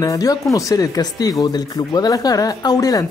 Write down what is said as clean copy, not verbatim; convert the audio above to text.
Dio a conocer el castigo del Club Guadalajara a Uriel.